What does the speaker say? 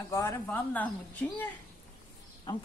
Agora vamos na mudinha. Vamos.